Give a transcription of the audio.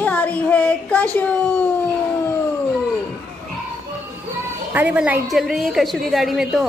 आ रही है कशु। अरे वो लाइट जल रही है कशु की गाड़ी में तो।